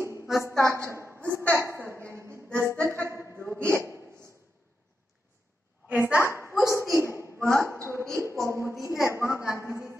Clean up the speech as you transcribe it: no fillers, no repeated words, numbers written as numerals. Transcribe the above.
हस्ताक्षर, हस्ताक्षर यानी कि दस्तखत दोगे, ऐसा पूछती है। वह छोटी कौमुदी है, वह गांधी जी।